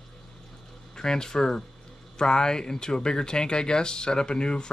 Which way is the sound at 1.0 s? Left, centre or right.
Centre.